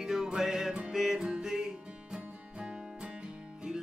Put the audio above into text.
Away bitterly.